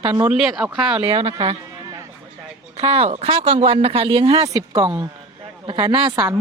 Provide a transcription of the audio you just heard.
ทางโน้นเรียกเอาข้าวแล้วนะคะ ข้าวกลางวันนะคะ เลี้ยง50กล่อง นะคะ หน้าศาล